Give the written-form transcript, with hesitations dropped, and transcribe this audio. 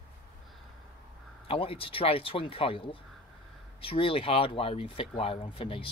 I wanted to try a twin coil. It's really hard wiring thick wire on for me,